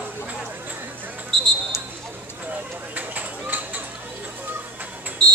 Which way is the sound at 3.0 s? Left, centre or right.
Right.